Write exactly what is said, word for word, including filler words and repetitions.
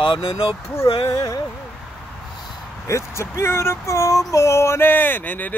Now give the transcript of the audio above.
Garden of prayer. It's a beautiful morning, and it